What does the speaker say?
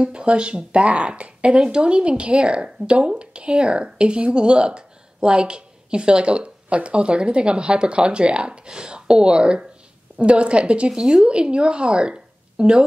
Push back. And I don't even care. Don't care if you look like you feel like, oh, they're going to think I'm a hypochondriac or those kind. But if you in your heart know